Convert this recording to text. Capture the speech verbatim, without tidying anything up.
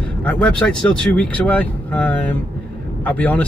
Uh, website's still two weeks away. Um, I'll be honest.